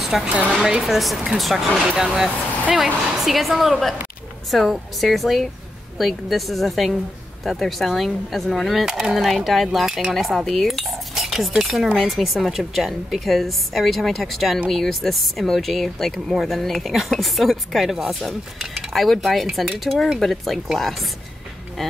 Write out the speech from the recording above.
Construction. I'm ready for this construction to be done with. Anyway, see you guys in a little bit. So seriously, like, this is a thing that they're selling as an ornament, and then I died laughing when I saw these, because this one reminds me so much of Jen, because every time I text Jen, we use this emoji like more than anything else, so it's kind of awesome. I would buy it and send it to her, but it's like glass.